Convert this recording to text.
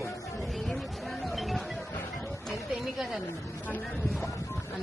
ఎంత, ఎన్ని గజాలు ఉంది?